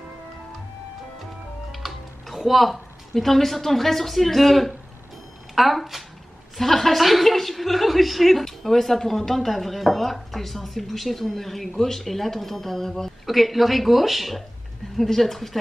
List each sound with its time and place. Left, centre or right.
1.7 s a woman's voice: centre